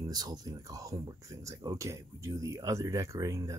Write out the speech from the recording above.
This whole thing like a homework thing. It's like, okay, we do the other decorating that